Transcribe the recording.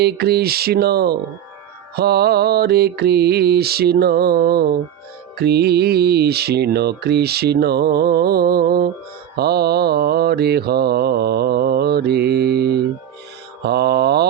Krishna Hare Krishna Krishna Krishna Hare Hare.